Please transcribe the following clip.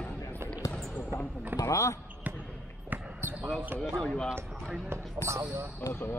係嘛？我有水啊，邊個要啊？我爆咗。我有水啊。